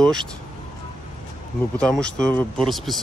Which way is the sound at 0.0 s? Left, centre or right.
Centre.